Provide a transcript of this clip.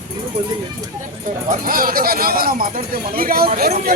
ನಾವು ಮಾತಾಡ್ತೇವೆ.